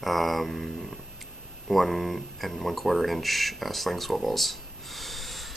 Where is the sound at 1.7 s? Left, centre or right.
Centre.